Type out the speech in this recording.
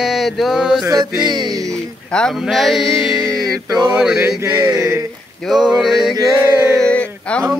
दोस्ती हम नहीं तोड़ेंगे, तोड़ेंगे हम.